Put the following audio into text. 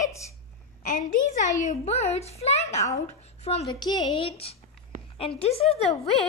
And these are your birds flying out from the cage. And this is the way.